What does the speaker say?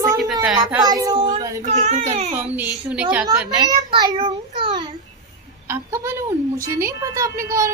कि बताया था, अभी स्कूल वाले भी बिल्कुल कंफर्म नहीं है कि उन्हें क्या करना है। बलून कहाँ है? आपका बलून मुझे नहीं पता, आपने कहाँ।